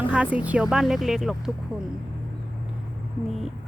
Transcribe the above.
ลังคาสีเขียวบ้านเล็กๆหรอกทุกคน นี่